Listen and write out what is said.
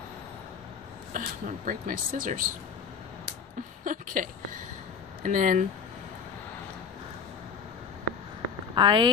I'm gonna break my scissors. Okay. And then I